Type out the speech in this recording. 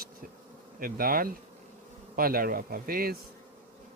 E dalë, pa larva, pa vezë.